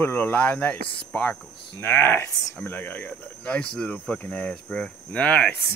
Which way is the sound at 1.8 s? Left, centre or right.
Left.